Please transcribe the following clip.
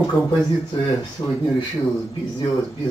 Композицию я сегодня решил сделать без.